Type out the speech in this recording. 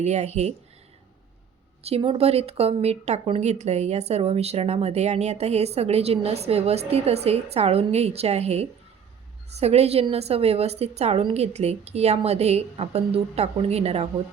आहे. चिमूटभर इतकं मीठ टाकून घेतलं आहे या सर्व मिश्रणामध्ये आणि आता हे सगळे जिन्नस व्यवस्थित असे चाळून घ्यायचे आहे. सगळे जिन्नस व्यवस्थित चाळून घेतले की यामध्ये आपण दूध टाकून घेणार आहोत.